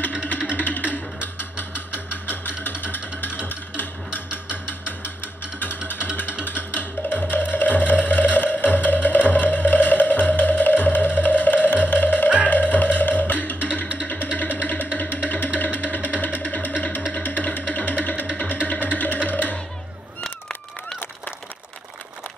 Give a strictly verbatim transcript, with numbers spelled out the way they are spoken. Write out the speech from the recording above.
(no speech)